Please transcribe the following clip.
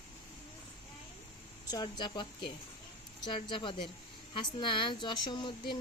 চর্যাপদকে। চর্যাপদের। Hasna Jasimuddin.